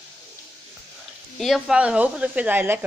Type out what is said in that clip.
In ieder geval, hopelijk vindt hij lekker.